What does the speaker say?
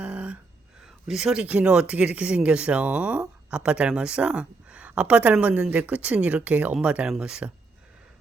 우리 설이 기는 어떻게 이렇게 생겼어? 아빠 닮았어? 아빠 닮았는데 끝은 이렇게 엄마 닮았어.